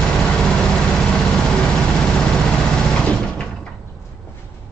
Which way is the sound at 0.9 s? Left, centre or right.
Centre.